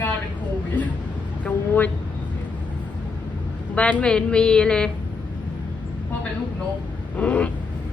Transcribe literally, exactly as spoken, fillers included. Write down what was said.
งานเป็นโควิด จูด แบนไม่เห็นมีเลย เพราะเป็นลูกนก อืม